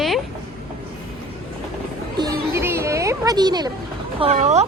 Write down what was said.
İndireyim. Hadi inelim. Hop.